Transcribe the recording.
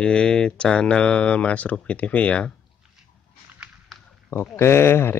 Di channel Mas Ruby TV ya. Oke, hari